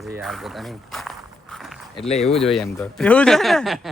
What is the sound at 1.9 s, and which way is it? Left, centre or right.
Speech, left.